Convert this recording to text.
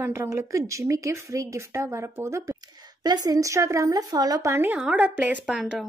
பண்ணுறவங்களுக்கு ஜிமிக்கு ஃப்ரீ கிஃப்டாக வரப்போகுது. ப்ளஸ் இன்ஸ்டாகிராமில் ஃபாலோ பண்ணி ஆர்டர் ப்ளேஸ் பண்ணுறவங்க.